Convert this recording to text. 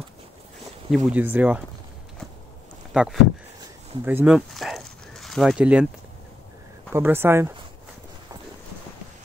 Не будет взрыва. Так, возьмем, давайте лент побросаем.